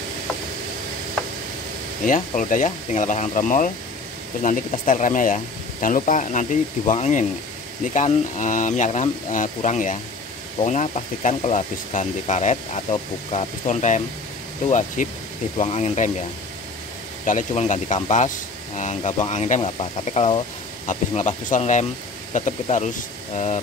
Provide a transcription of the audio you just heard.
Ya, kalau udah ya tinggal pasang tromol, terus nanti kita setel remnya ya. Jangan lupa nanti dibuang angin. Ini kan minyak rem kurang ya. Pokoknya pastikan kalau habis ganti karet atau buka piston rem itu wajib dibuang angin rem ya. Kecuali cuma ganti kampas, nggak buang angin rem nggak apa. Tapi kalau habis melepas piston rem tetap kita harus